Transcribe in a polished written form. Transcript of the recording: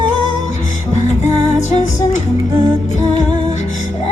받아준 순간부터.